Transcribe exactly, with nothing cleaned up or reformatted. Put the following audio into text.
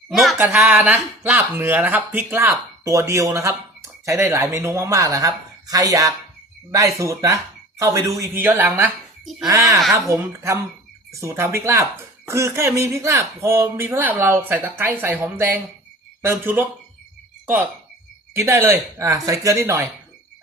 นกกระทานะ ลาบเหนือนะครับพริกลาบตัวเดียวนะครับ ใช้ได้หลายเมนูมากๆนะครับ ใครอยากได้สูตรนะ เข้าไปดู อี พี ย้อนหลังนะ อี พี อ่าครับผมทำสูตรทำพริกลาบ คือแค่มีพริกลาบ พอมีพริกลาบเราใส่ตะไคร้ใส่หอมแดง เติมชูรสก็กินได้เลย อ่า ใส่เกลือนิดหน่อย